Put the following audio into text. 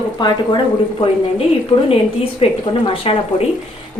పాటు కూడా ఉడికిపోయిందండి. ఇప్పుడు నేను తీసి పెట్టుకున్న మసాలా పొడి.